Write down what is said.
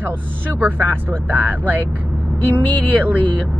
Tell super fast with that. Like immediately.